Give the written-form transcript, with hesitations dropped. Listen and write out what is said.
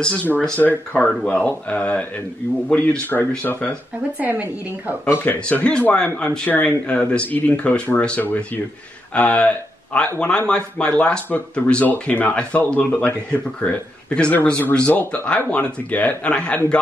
This is Marissa Cardwell, and what do you describe yourself as? I would say I'm an eating coach. Okay, so here's why I'm sharing this eating coach, Marissa, with you. When my last book, The Result, came out, I felt a little bit like a hypocrite because there was a result that I wanted to get, and I hadn't